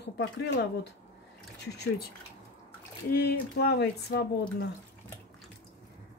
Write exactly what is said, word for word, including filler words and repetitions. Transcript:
Покрыла вот чуть-чуть. И плавает свободно.